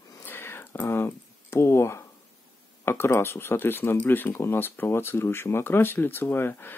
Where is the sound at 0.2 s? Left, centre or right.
Left.